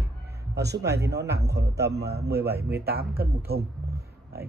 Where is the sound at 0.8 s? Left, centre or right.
Right.